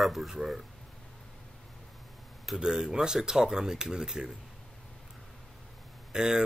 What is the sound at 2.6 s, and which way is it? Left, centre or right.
Speech, centre.